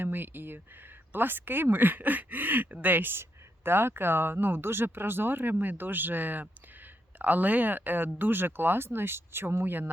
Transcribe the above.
І пласкими десь. Так, ну, дуже прозорими, дуже, але дуже класно, чому я.